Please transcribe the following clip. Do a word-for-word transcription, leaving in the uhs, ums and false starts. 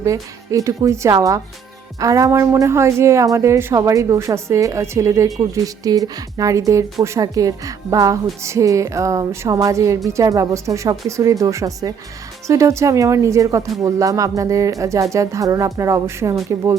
এটুকুই চাওয়া। আর আমার মনে হয় যে আমাদের সবারই দোষ আছে, ছেলেদের কুদৃষ্টির, নারীদের পোশাকের বা হচ্ছে সমাজের বিচার ব্যবস্থার সব কিছুরই দোষ আছে। সো এটা হচ্ছে আমি আমার নিজের কথা বললাম, আপনাদের যা যা ধারণা আপনারা অবশ্যই আমাকে বলবেন।